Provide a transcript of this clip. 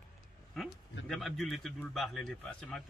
Dem ab jullit te dul baax le lépp. Asama.